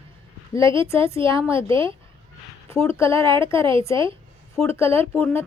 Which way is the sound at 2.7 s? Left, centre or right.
Centre.